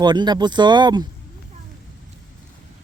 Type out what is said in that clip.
ฝนท่านผู้ชม